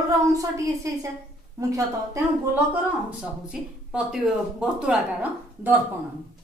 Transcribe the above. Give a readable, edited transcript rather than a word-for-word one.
ଅଂଶଟିଏ ସେଇଟା ମୁଖ୍ୟତଃ। ତେଣୁ ଗୋଲକର ଅଂଶ ହେଉଛି ବର୍ତ୍ତୁଳାକାର ଦର୍ପଣ।